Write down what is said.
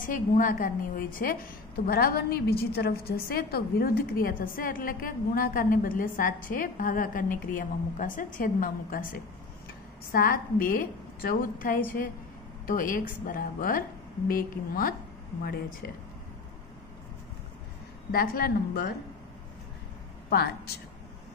છે ગુણાકારની હોય છે, તો બરાબરની બીજી તરફ જશે તો વિરુદ્ધ ક્રિયા થશે, એટલે કે ગુણાકારને બદલે 7 છે ભાગાકારની ક્રિયામાં મુકાશે, છેદમાં મુકાશે. 7 2 14 થાય છે, તો એક્સ બરાબર 2 કિંમત મળે છે. દાખલા નંબર 5.